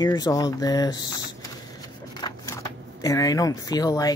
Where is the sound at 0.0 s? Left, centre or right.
Centre.